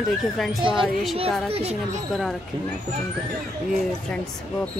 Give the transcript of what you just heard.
देखिए फ्रेंड्स, वहाँ ये शिकारा किसी ने बुक करा रखी है, मैं आपको जूम कर देता हूँ। ये फ्रेंड्स वो अपनी।